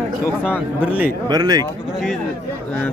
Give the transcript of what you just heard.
91lik. Birlik. 200.